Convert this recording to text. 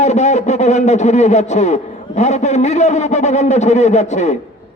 বারবার প্রোপাগান্ডা ছড়িয়ে যাচ্ছে, ভারতের মিডিয়াগুলো প্রোপাগান্ডা ছড়িয়ে যাচ্ছে।